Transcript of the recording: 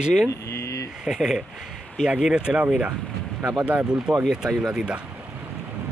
Y aquí en este lado, mira, la pata de pulpo, aquí está, hay una tita.